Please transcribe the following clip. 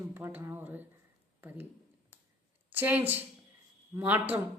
இம்பார்ட்டண்டான ஒரு பதிவு. சேஞ்ச், மாற்றம்.